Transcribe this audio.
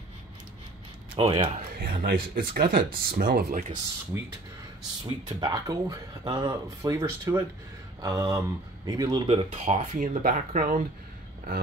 Oh yeah, yeah, nice. It's got that smell of like a sweet, sweet tobacco flavors to it. Maybe a little bit of toffee in the background.